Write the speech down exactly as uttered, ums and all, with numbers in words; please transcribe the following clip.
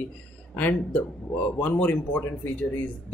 And the uh, one more important feature is.